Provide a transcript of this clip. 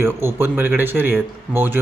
Open बैलगाड्या शर्यत मौजे.